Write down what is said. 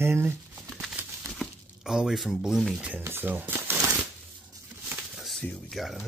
All the way from Bloomington. So let's see what we got on